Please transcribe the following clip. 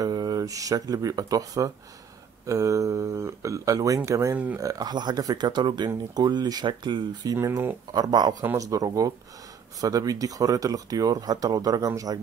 الشكل بيبقى تحفة. الألوان كمان أحلى حاجة في الكتالوج ان كل شكل فيه منه 4 أو 5 درجات، فده بيديك حرية الاختيار حتى لو درجة مش عاجباك.